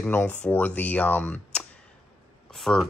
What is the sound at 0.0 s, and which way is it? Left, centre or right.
Speech, centre.